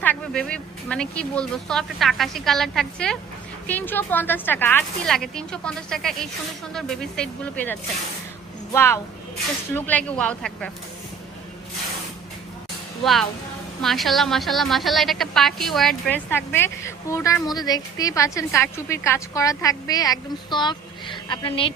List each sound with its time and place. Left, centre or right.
0.0 s a woman's voice: centre
13.8 s a woman's voice: centre